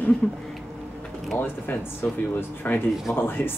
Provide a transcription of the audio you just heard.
In Molly's defense, Sophie was trying to eat Molly's.